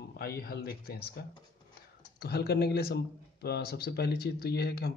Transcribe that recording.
आइए हल देखते हैं इसका। तो हल करने के लिए सबसे पहली चीज़ तो ये है कि हम